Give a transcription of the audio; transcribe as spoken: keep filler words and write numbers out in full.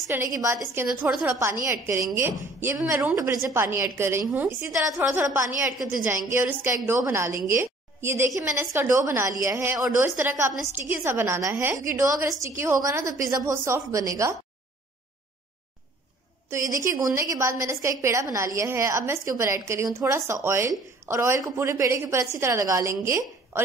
करने के बाद इसके अंदर थोड़ा थोड़ा पानी ऐड करेंगे। ये भी मैं रूम टेम्परेचर पानी ऐड कर रही हूँ। इसी तरह थोड़ा थोड़ा पानी ऐड करते जाएंगे और इसका एक डो बना लेंगे। ये देखिए मैंने इसका डो बना लिया है और डो इस तरह का आपने स्टिकी सा बनाना है, क्योंकि डो अगर स्टिकी होगा ना तो पिज्जा बहुत सॉफ्ट बनेगा। तो ये देखिए गूंदने के बाद मैंने इसका एक पेड़ा बना लिया है। अब मैं इसके ऊपर ऐड कर रही हूँ थोड़ा सा ऑयल और ऑयल को पूरे पेड़े के ऊपर अच्छी तरह लगा लेंगे। और